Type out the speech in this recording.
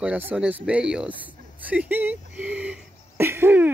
Corazones bellos. Sí.